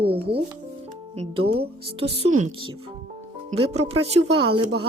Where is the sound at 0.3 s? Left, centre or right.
Right.